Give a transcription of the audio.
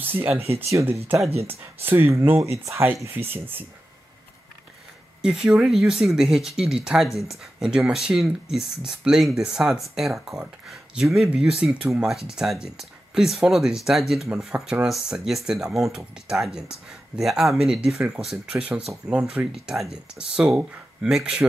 See an HE on the detergent so you know it's high efficiency. If you're already using the HE detergent and your machine is displaying the SUDS error code, you may be using too much detergent. Please follow the detergent manufacturer's suggested amount of detergent. There are many different concentrations of laundry detergent, so make sure